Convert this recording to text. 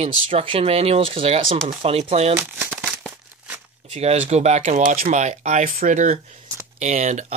Instruction manuals, because I got something funny planned. If you guys go back and watch my iFritter and